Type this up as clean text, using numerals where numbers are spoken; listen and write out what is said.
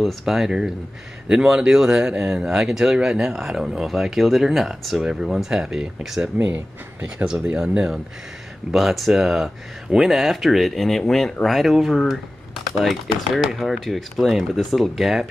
A spider and didn't want to deal with that, and I can tell you right now, I don't know if I killed it or not, so everyone's happy except me because of the unknown. But went after it, and it went right over, like, it's very hard to explain, but this little gap